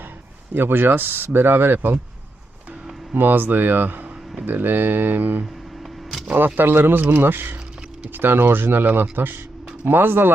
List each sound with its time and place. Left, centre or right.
0.5 s speech: right
3.2 s speech: right